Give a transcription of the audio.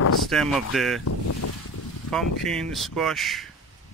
Stem of the pumpkin squash.